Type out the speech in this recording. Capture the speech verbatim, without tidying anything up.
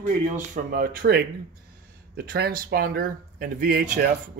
Radios from uh, Trig, the transponder and the V H F.